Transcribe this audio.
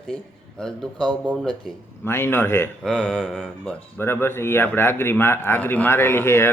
હવે દુખાવો બહુ નથી. માઇનોર છે. હા, બસ. બરાબર છે. એ આપણે આગરી મારેલી છે.